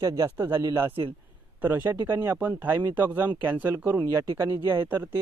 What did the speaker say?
जास्त झालेला असेल तर अशा ठिकाणी आपण थायमिथॉक्झाम कॅन्सल करून या ठिकाणी जे आहे तर ते.